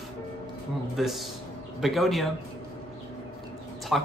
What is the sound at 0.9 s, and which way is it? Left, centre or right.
Speech, centre.